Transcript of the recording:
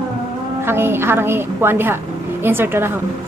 Harang i kuan diha, insert na ho.